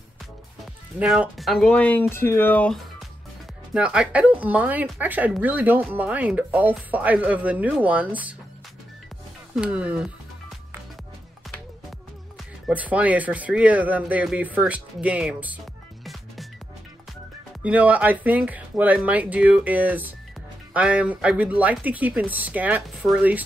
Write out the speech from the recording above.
Now, I'm going to... Now, I don't mind, actually, I really don't mind all 5 of the new ones. What's funny is for 3 of them, they would be first games. You know what, I think what I might do is I would like to keep in scat for at least